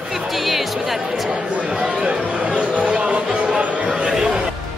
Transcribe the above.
50 years with Edmonton.